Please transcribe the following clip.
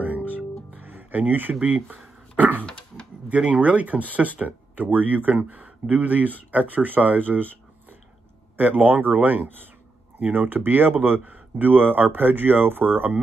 And you should be getting really consistent to where you can do these exercises at longer lengths. You know, to be able to do an arpeggio for a